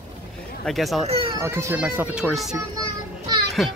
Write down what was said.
I guess I'll consider myself a tourist too.